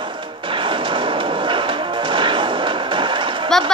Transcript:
Bye.